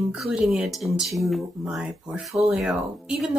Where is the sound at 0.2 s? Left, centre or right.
Centre.